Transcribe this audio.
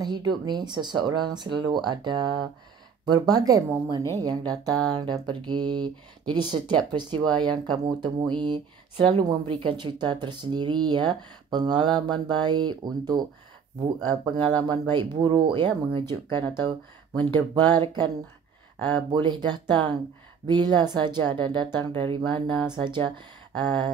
Hidup ni seseorang selalu ada berbagai momen ya yang datang dan pergi. Jadi setiap peristiwa yang kamu temui selalu memberikan cerita tersendiri ya, pengalaman baik untuk pengalaman baik buruk ya, mengejutkan atau mendebarkan, boleh datang bila saja dan datang dari mana saja.